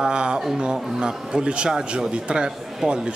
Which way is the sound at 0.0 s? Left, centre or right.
Centre.